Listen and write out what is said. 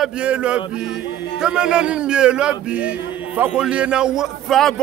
Bie lɔ bi, kɛmɛ naani bie lɔ bi, Fakoli na fa.